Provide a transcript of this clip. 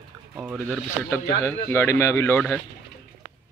और इधर भी सेटअप जो है गाड़ी में अभी लोड है।